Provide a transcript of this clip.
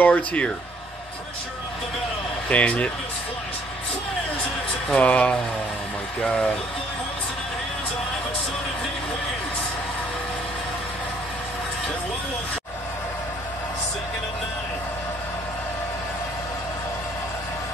Yards here. Dang it. Oh my God. 2nd and 9.